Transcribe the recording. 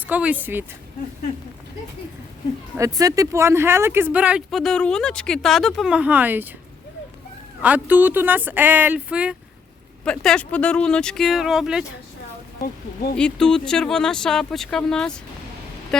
Казковий світ. Це типу ангелики збирають подаруночки та допомагають. А тут у нас ельфи теж подаруночки роблять. І тут червона шапочка в нас.